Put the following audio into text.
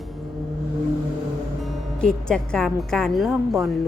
กิจกรรมการล่องบอล